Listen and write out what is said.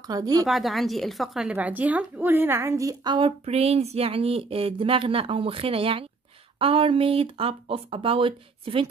دي. بعد عندي الفقرة اللي بعديها بيقول هنا عندي our brains، يعني دماغنا أو مخنا يعني، are made up of about.